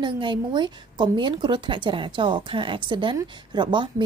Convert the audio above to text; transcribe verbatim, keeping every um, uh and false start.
នៅថ្ងៃមួយក៏មានគ្រោះថ្នាក់ចរាចរណ៍ car accident របស់។